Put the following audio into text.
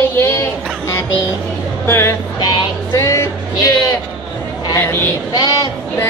You. Happy birthday to you. Happy birthday.